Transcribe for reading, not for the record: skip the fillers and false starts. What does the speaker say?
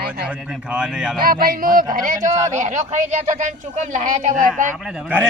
ખાવા નહીં આલે. ભાઈ, હું ઘરે તો વહેલો ખાઈ રહ્યો તો તને શું કામ લાયા તા હોય? આપણે ઘરે.